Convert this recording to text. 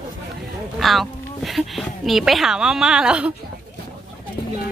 เอา หนีไปหามาม่าแล้ว